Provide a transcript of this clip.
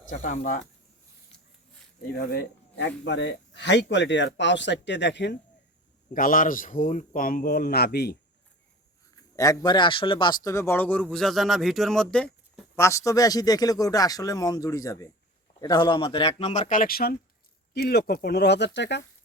বাচ্চাটা আমরা এইভাবে একবারে হাই কোয়ালিটির, আর পাও সাইডটে দেখেন, গালার ঝোল, কম্বল, নাভি একবারে আসলে বাস্তবে বড় গরু বোঝা যায় না ভিডিওর মধ্যে, বাস্তবে আসি দেখলে গরুটা আসলে মন জুড়ে যাবে। এটা হলো আমাদের 1 নম্বর কালেকশন, 3,15,000 টাকা।